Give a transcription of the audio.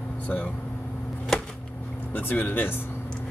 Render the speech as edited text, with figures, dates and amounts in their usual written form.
So let's see what it is.